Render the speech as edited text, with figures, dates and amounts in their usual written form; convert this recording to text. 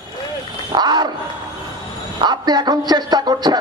আর আপনি এখন চেষ্টা করছেন।